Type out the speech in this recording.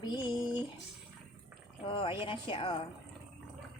Oh, ayan na siya, oh.